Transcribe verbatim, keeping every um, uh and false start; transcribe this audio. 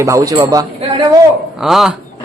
भाऊचे बाबा. हा.